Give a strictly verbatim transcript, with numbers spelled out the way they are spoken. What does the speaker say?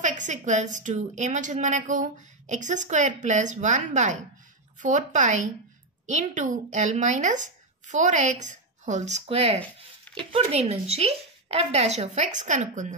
X equals to ఏమొచ్చింది మనకు x square plus one by four pi into L minus four x whole square. ఇప్పుడు దీని నుంచి F dash of X కనుక్కుందాం.